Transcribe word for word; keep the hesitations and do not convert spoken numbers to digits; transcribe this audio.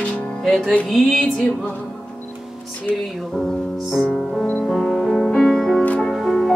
Это, видимо, всерьез.